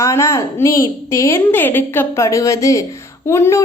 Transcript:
ஆனால் நீ தேர்ந்தெடுக்கப்படுவது உன்னுடைய.